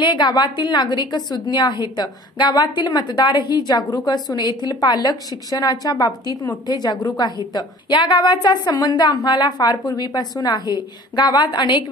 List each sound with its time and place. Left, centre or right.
0.1 s a woman's voice: left